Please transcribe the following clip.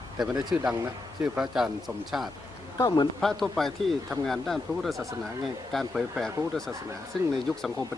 แต่ไม่ได้ชื่อดังนะชื่อพระอาจารย์สมชาติ ก็เหมือนพระทั่วไปที่ทำงานด้านพระพุทธศาสนาไงการเผยแผ่พระพุทธศาสนา ซึ่งในยุคสังคม